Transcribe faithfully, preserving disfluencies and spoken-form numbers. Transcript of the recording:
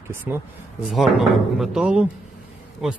Якісно, з гарного металу. Ось.